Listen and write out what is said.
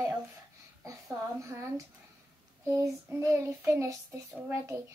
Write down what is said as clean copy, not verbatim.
Of a farmhand. He's nearly finished this already.